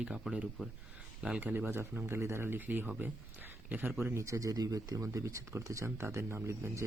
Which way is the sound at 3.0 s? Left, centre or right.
Right.